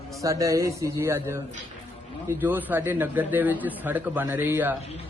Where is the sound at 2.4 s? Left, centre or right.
Centre.